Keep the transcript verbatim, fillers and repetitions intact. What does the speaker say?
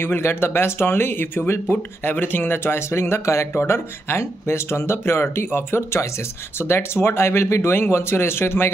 You will get the best only if you will put everything in the choice filling in the correct order and based on the priority of your choices. So that's what I will be doing once you register with my